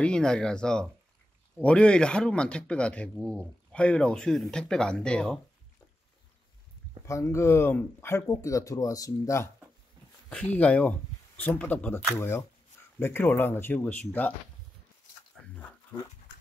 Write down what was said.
어린이날이라서 월요일 하루만 택배가 되고 화요일하고 수요일은 택배가 안 돼요. 방금 할꽃게가 들어왔습니다. 크기가요, 손바닥보다 적어요. 몇 킬로 올라간가 재보겠습니다. 하나, 둘.